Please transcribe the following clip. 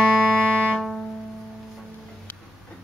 (no speech)